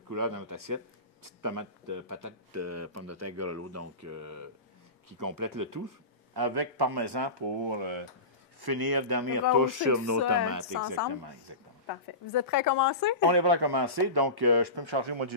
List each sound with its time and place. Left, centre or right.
0.1 s speech: right
8.5 s speech: right
11.1 s speech: right
12.3 s speech: left
13.3 s speech: right